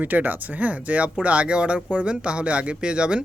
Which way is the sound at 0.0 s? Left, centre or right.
Right.